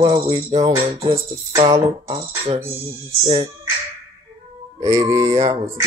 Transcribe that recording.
What we doing just to follow our dreams, yeah. Baby, I was.